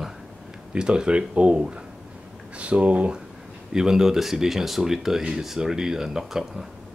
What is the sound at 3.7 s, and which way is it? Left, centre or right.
Speech, centre.